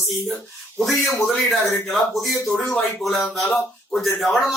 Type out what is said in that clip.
புதிய முதலீடாக இருக்கலாம், புதிய தொழில் வாய்ப்புகளாக இருந்தாலும் கொஞ்சம் கவனமாக.